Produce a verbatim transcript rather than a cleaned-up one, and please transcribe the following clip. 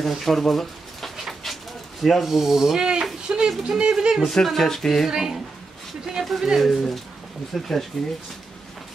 Çorbalık, siyah bulguru, Şey, şunu bütünleyebilir misin Mısır bana? keşkeği. Lirayı. Bütün yapabilir misin? e, mısır keşkeği.